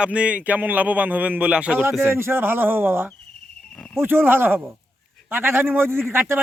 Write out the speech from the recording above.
আপনি কেমন লাভবান হবেন বলে আশা করতেছেন? ইনশাল্লাহ ভালো হবো বাবা, প্রচুর ভালো হবো। পাকা ধানি মই যদি কাটতে।